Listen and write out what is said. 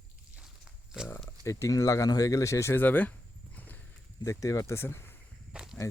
তা এই টিন লাগানো হয়ে গেলে শেষ হয়ে যাবে, দেখতেই পারতেছেন। এই।